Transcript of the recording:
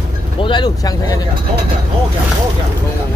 无在路，抢抢抢抢！